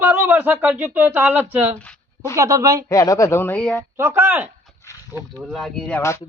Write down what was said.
બરોબર છે, કરજો તો એ ચાલે જ છે. શું કહેતો હતો ભાઈ? હેડો કે જવું નહીં યાર. ચોકણ. કોક જોર લાગી રે હવે.